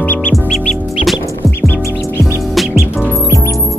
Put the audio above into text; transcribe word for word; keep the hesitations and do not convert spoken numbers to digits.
(no speech)